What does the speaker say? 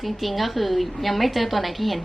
จริงๆก็คือยังไม่เจอตัวไหนที่เห็น